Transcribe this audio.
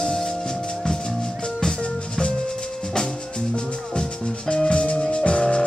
(no speech)